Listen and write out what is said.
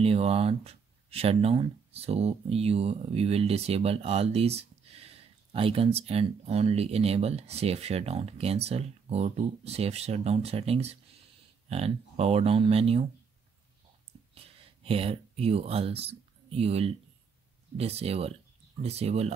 Want shutdown, so we will disable all these icons and only enable safe shutdown. Cancel, go to safe shutdown settings and power down menu. Here you will disable.